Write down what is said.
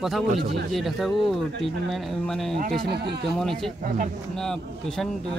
কথা বলেছি যে ডাক্তারবাবু ট্রিটমেন্ট মানে পেশেন্ট কেমন আছে, না পেশেন্ট।